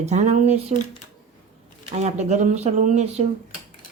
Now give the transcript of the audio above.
ધાણા ઉમેરશું. અહીંયા આપણે ગરમ મસાલો ઉમેરશું.